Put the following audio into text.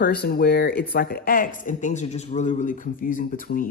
Person where it's like an ex and things are just really, really confusing between